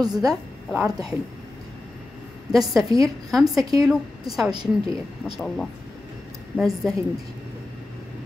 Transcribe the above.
ده العرض حلو. ده السفير 5 كيلو 29 ريال، ما شاء الله. مزة هندي.